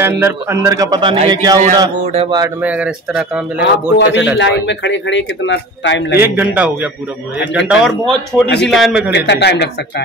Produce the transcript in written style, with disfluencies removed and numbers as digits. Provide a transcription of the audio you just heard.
अंदर का पता नहीं है क्या हो रहा। वोट है वार्ड में, अगर इस तरह काम चलेगा वोट कैसे अभी लाइन में खड़े खड़े कितना टाइम लगेगा? 1 घंटा हो गया पूरा पूरा 1 घंटा, और बहुत छोटी सी लाइन में खड़े थे। कितना टाइम लग सकता है?